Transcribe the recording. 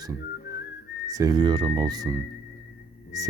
Seviyorum olsun.